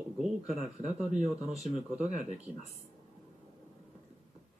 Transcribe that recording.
豪華な船旅を楽しむことができます。